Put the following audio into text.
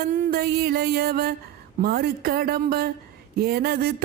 வந்த இளையவ மறுக்கடம்ப எனது.